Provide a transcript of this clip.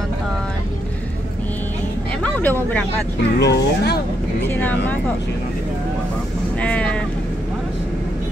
Nonton. Nih, emang udah mau berangkat? Belum. Masih lama kok. Nah.